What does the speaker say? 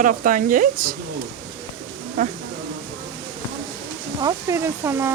Taraftan geç. Heh. Aferin sana.